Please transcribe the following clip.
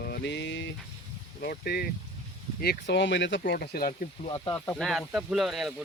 आणि मला वाटते 1-1.25 महिन्याचा प्लॉट असेल. आणखी आता आता नाही, आता फुलावर यायला.